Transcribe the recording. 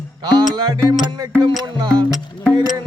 காலடி மண்ணுக்கு முன்னால்.